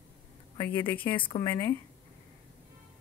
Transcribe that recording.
और ये देखिए, इसको मैंने।